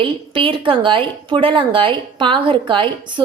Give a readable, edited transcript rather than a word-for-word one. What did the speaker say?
பீர்க்கங்காய், புடலங்காய், பாகற்காய்,